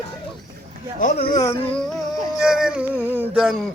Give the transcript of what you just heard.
Alın yerinden.